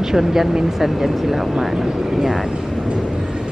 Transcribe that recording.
Dyan, minsan dyan sila umano. Yan.